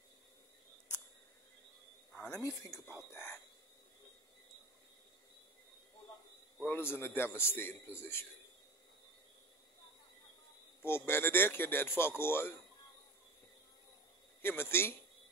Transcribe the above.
Let me think about that. World is in a devastating position. Pope Benedict, you're dead fuck all. Himothy.